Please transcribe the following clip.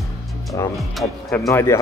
I have no idea how